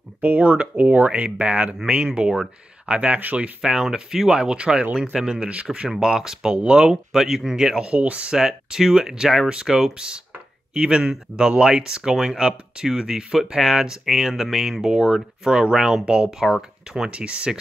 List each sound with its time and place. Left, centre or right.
0.2 s speech: right
3.6 s speech: centre
5.9 s speech: centre
6.5 s speech: right
7.1 s speech: centre; by 8.4 s right
8.4 s speech: centre